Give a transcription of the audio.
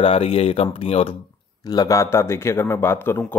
आ रही है ये कंपनी। और लगातार देखिए अगर मैं बात करूं।